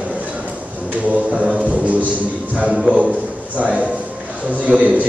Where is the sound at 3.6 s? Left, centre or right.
Right.